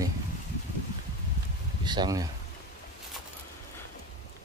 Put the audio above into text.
Pisangnya.